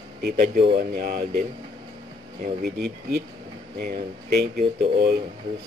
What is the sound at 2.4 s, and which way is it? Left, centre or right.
Speech, right.